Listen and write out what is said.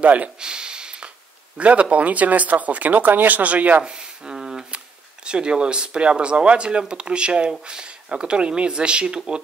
Далее. Для дополнительной страховки. Но, конечно же, я все делаю с преобразователем, подключаю, который имеет защиту от